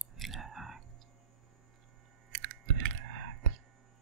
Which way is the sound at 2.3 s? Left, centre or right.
Right.